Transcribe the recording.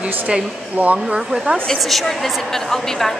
You stay longer with us? It's a short visit, but I'll be back.